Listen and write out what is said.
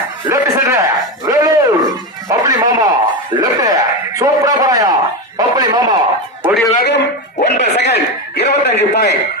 Left side Vellore bubbly மாமா left சூப்பரா போறாயா bubbly மாமா. ஓடிய வேகம் 9 செகண்ட் 25 பாயிண்ட்.